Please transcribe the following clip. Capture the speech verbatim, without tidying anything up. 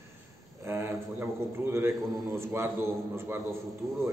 Eh, vogliamo concludere con uno sguardo, uno sguardo al futuro.